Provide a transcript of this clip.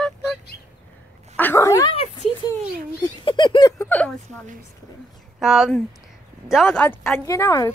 Ah, it's cheating! No, it's not. I'm just kidding. You know.